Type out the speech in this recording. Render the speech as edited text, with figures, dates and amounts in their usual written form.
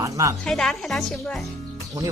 านมาก ให้ดัตชิมด้วย วันนี้